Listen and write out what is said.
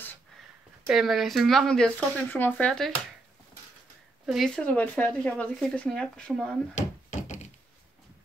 Werden wir gleich sehen. Wir machen die jetzt trotzdem schon mal fertig. Sie ist ja soweit fertig, aber sie kriegt jetzt eine Jacke schon mal an.